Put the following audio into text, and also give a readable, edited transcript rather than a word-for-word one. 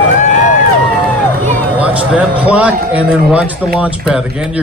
Watch that clock and then watch the launch pad. Again, you're